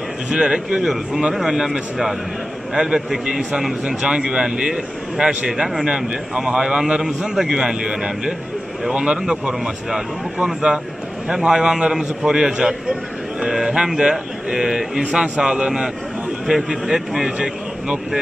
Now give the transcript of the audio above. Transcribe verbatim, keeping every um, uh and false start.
Üzülerek görüyoruz. Bunların önlenmesi lazım. Elbette ki insanımızın can güvenliği her şeyden önemli ama hayvanlarımızın da güvenliği önemli. E, onların da korunması lazım. Bu konuda hem hayvanlarımızı koruyacak e, hem de e, insan sağlığını tehdit etmeyecek noktaya